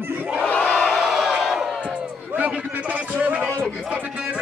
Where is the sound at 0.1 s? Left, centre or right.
Right.